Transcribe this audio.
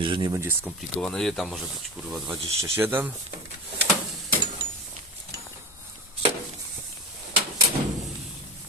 Że nie będzie skomplikowane. Ile tam może być, kurwa, 27?